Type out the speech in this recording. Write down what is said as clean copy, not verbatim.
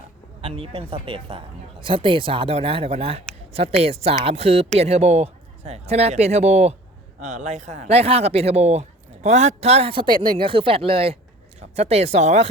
อันนี้เป็น stage 3ครับ Stage 3เดี๋ยวนะเดี๋ยวก่อนนะ stage 3คือเปลี่ยนเทอร์โบ ใช่ครับ ใช่ไหมเปลี่ยนเทอร์โบ ไล่ข้าง ไล่ข้างกับเปลี่ยนเทอร์โบ เพราะว่าถ้า stage 1ก็คือแฟตเลย ครับ stage 2ก็